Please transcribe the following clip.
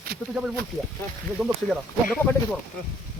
तिथं तुझ्या बोलतोय, एकदम लक्ष गेला कोंबड्या पकडले की जोरात.